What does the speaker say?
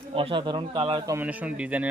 অসাধারণ colour combination ডিজাইনের।